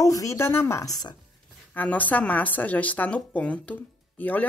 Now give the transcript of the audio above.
Envolvida na massa. A nossa massa já está no ponto e olha